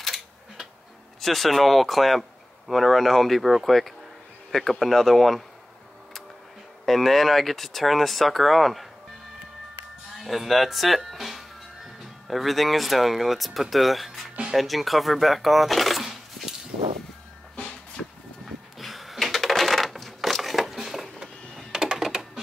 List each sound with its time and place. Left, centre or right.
0.0 s a sound: centre
1.2 s speech: centre
6.9 s speech: centre
10.1 s speech: centre
17.6 s music: left
18.8 s crushing: centre
21.7 s typing: centre